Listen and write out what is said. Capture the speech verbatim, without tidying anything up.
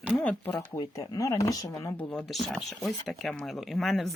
Ну, от порахуйте, ну, раніше воно було дешевше. Ось таке мило. І в мене.